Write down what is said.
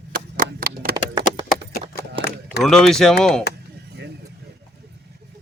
రెండో విషయము.